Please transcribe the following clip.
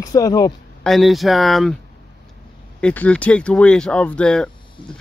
Fix that up, and it'll take the weight of the